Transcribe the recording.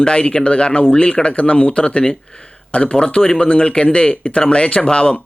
ഉണ്ടായിരിക്കേണ്ടത്. കാരണം ഉള്ളിൽ കിടക്കുന്ന മൂത്രത്തിന് അത് പുറത്തു വരുമ്പോൾ നിങ്ങൾക്ക് എന്തേ ഇത്ര മ്ലേച്ഛഭാവം?